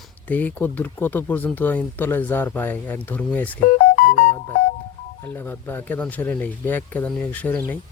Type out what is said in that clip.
তো এই কদ্দূর কত পর্যন্ত তলে যার পায় এক ধর্ম আজকে। আল্লাহ ভাত বা কেদান সরে নেই, ব্যাগ কেদান সরে নেই।